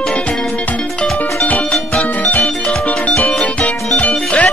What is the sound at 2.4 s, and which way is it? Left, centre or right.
Music, left.